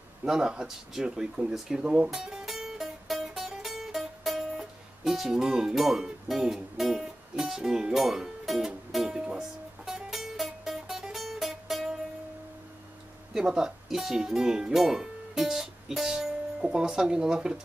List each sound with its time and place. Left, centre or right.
0.2 s speech: centre
2.0 s music: centre
13.3 s speech: centre